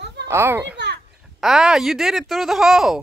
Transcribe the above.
All right. Ah, you did it through the hole.